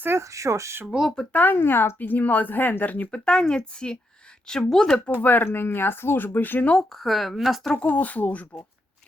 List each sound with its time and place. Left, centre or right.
0.1 s speech: right
0.9 s speech: right
1.3 s speech: left
1.5 s speech: left
2.0 s speech: left
3.1 s speech: left
5.2 s speech: left
6.9 s a woman's voice: centre
7.8 s speech: left